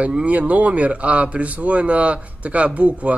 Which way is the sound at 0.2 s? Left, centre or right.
Right.